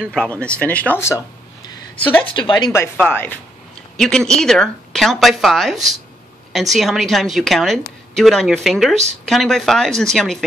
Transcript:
Problem is finished also. So that's dividing by 5. You can either count by fives and see how many times you counted, do it on your fingers, counting by fives and see how many